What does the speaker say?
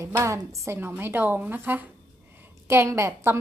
บ้านใส่หน่อไม้ดองนะคะ แกงแบบตำ